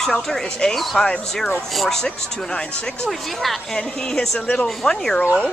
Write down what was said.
Shelter is A5046296. And he is a little 1-year-old.